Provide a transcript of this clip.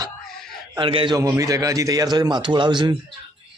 અને ગાઈસ, જો મમ્મી તો હજી તૈયાર થયો, માથું ઓળાવશે.